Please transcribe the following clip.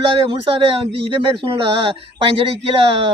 முழுசாகவே வந்து இதேமாரி சூழ்நிலை 15 அடி கீழே.